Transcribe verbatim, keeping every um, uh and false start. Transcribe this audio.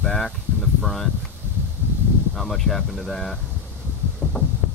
Back and the front, not much happened to that.